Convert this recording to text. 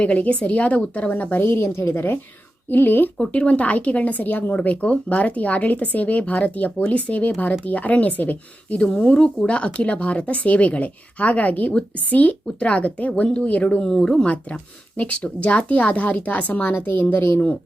ಸೇವೆಗಳಿಗೆ ಸರಿಯಾದ ಉತ್ತರವನ್ನು ಬರೆಯಿರಿ ಅಂತ ಹೇಳಿದರೆ, ಇಲ್ಲಿ ಕೊಟ್ಟಿರುವಂಥ ಆಯ್ಕೆಗಳನ್ನ ಸರಿಯಾಗಿ ನೋಡಬೇಕು. ಭಾರತೀಯ ಆಡಳಿತ ಸೇವೆ, ಭಾರತೀಯ ಪೊಲೀಸ್ ಸೇವೆ, ಭಾರತೀಯ ಅರಣ್ಯ ಸೇವೆ, ಇದು ಮೂರೂ ಕೂಡ ಅಖಿಲ ಭಾರತ ಸೇವೆಗಳೇ. ಹಾಗಾಗಿ ಸಿ ಉತ್ತರ ಆಗುತ್ತೆ, 1, 2, 3 ಮಾತ್ರ. ನೆಕ್ಸ್ಟು, ಜಾತಿ ಆಧಾರಿತ ಅಸಮಾನತೆ ಎಂದರೇನು?